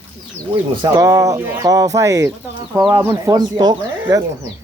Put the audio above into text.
อุ้ย มื้อเช้า ก่อไฟ เพราะว่ามันฝนตก เดี๋ยว